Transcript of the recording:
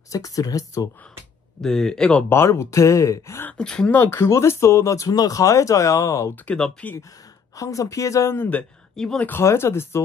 섹스를 했어. 근데 애가 말을 못해. 나 존나 그거 됐어. 나 존나 가해자야. 어떻게 나 항상 피해자였는데 이번에 가해자 됐어.